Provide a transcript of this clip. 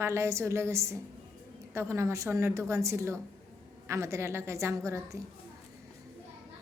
পালায়ে চলে গেছে। তখন আমার স্বর্ণের দোকান ছিল আমাদের এলাকায় জামগড়াতে।